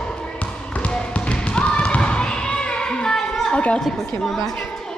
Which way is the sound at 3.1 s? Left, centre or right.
Centre.